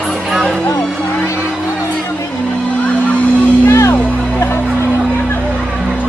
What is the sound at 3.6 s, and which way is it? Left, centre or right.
Music, left.